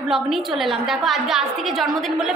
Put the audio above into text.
Blog নিয়ে চলে এলাম। দেখো আজকে আজ থেকে জন্মদিন বলে।